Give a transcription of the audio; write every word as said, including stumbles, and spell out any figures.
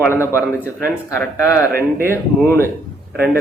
குழந்தை பிறந்துச்சு ஃப்ரெண்ட்ஸ். கரெக்டாக ரெண்டு மூணு ரெண்டு.